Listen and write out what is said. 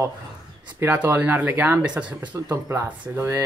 ispirato a allenare le gambe è stato sempre Tom Platz, dove